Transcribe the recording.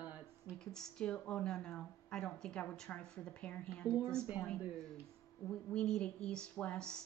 We could still, oh no, no. I don't think I would try for the pair hand at this point. We need an east-west.